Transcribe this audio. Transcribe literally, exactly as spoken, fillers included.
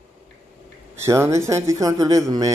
Selling this ain't the country living, man.